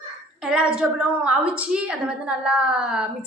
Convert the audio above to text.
எல்லா வெஜிடபிளும் அவிச்சு அதை வந்து நல்லா மிக்ஸ்.